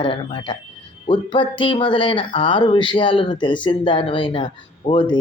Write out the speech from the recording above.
అనమాట. ఉత్పత్తి మొదలైన 6 విషయాలను తెలిసిందానివైన ఓ.